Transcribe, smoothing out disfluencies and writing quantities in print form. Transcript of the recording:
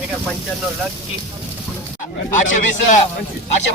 95 lucky. 820, 800.